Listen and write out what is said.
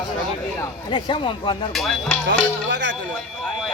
એટલે શેમ આમ અંદર?